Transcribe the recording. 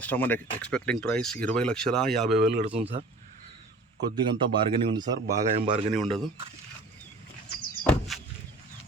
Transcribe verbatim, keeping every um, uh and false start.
Customer expecting price ఇరవై లక్షల యాభై వేలు కడుతుంది సార్. కొద్దిగంత బార్గెనింగ్ ఉంది సార్, బాగా ఏం బార్గెనింగ్ ఉండదు.